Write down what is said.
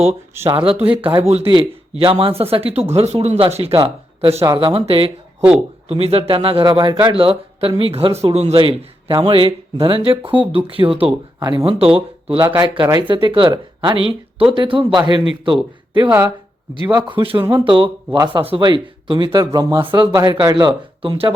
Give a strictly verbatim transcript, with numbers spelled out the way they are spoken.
शारदा, तू हे काय बोलतेय? या माणसासाठी तू घर सोडून जाशील का? तर शारदा म्हणते, हो, तुम्ही जर त्यांना घराबाहेर काढलं तर मी घर सोडून जाईल. त्यामुळे धनंजय खूप दुःखी होतो आणि म्हणतो, तुला काय करायचं ते कर, आणि तो तेथून बाहेर निघतो. तेव्हा जीवा खुश होऊन म्हणतो, वा सासूबाई, तुम्ही तर ब्रह्मास्त्रच बाहेर काढलं तुमच्या.